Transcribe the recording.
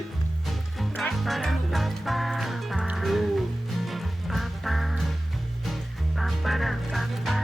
오.